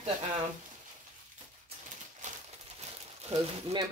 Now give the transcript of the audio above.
Cause remember,